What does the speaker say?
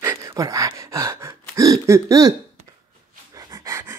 What?